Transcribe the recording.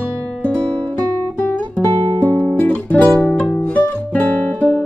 (no speech)